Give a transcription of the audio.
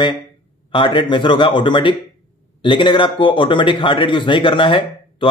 Heart rate measure होगा automatic. लेकिन अगर आपको automatic heart rate use नहीं करना है तो